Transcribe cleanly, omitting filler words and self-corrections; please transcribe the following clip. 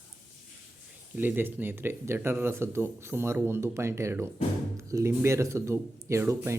ಇಲ್ಲಿದೆ ಸ್ನೇಹಿತರೆ, ಜಠರ ರಸದ್ದು ಸುಮಾರು 1.2, ಲಿಂಬೆ ರಸದ್ದು 2.